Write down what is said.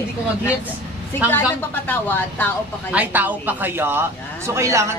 Hindi ko magets. Si God nagpapatawad, tao pa kaya? Ay, tao pa kaya? So, kailangan.